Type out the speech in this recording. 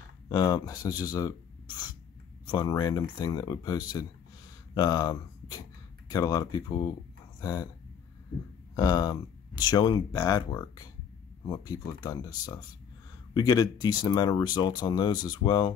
This is just a fun random thing that we posted. Got a lot of people that showing bad work and what people have done to stuff. We get a decent amount of results on those as well.